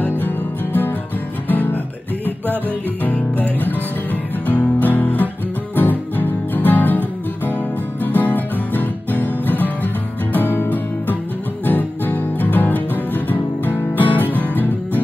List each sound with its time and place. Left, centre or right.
1.5 s guitar: left
2.2 s music: right
3.0 s music: left
8.0 s music: left